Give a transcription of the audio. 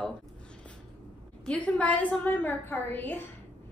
You can buy this on my Mercari.